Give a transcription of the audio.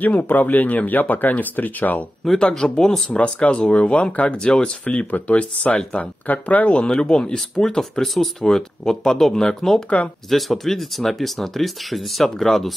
Управлением я пока не встречал. Ну и также бонусом рассказываю вам, как делать флипы, то есть сальто. Как правило, на любом из пультов присутствует вот подобная кнопка. Здесь вот видите, написано 360 градусов.